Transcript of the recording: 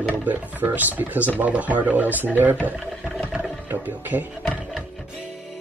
A little bit first because of all the hard oils in there, but it'll be okay.